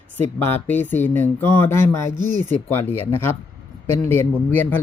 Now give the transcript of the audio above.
10 บาทปี 41 ก็ได้มา 20 กว่าเหรียญนะครับ เป็นเหรียญหมุนเวียนผ